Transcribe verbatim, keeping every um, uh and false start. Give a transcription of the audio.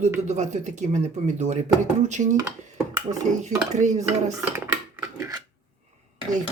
Буду додавати отакі в мене помідори перекручені. Ось я їх відкрию зараз. Я їх